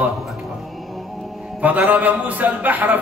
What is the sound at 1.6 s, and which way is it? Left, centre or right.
A man's voice, right.